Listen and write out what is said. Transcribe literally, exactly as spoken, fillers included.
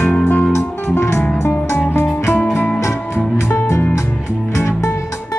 (no speech)